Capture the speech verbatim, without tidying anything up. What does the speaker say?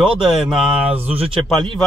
Zgodę na zużycie paliwa.